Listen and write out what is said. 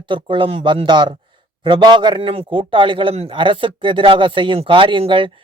வந்தார். பிரபாகரனும் கூட்டாளிகளும் அரசுக்கு எதிராக செய்யும் காரியங்கள்.